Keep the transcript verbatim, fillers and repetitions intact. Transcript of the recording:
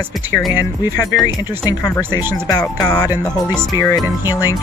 Presbyterian. We've had very interesting conversations about God and the Holy Spirit and healing.